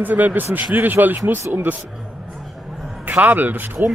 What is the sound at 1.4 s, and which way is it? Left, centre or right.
Speech, right.